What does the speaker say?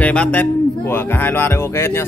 Bass test của cả hai loa đều ok hết nhá.